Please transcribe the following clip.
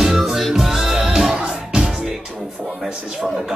Stand by. Stay tuned for a message from the.